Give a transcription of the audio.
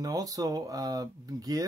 Also give.